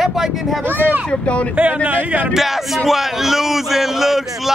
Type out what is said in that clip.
That bike didn't have an air shift on it. Hell no, he got a That's what losing looks like.